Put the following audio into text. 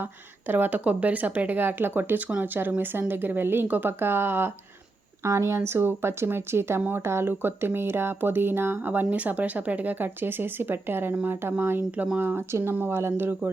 తర్వాత కొబ్బరి సపరేట్గా అట్లా కొట్టించుకొని వచ్చారు మిషన్ దగ్గర వెళ్ళి. ఇంకో పక్క ఆనియన్స్, పచ్చిమిర్చి, టమోటాలు, కొత్తిమీర, పుదీనా అవన్నీ సపరేట్ సపరేట్గా కట్ చేసేసి పెట్టారనమాట మా ఇంట్లో మా చిన్నమ్మ వాళ్ళందరూ కూడా.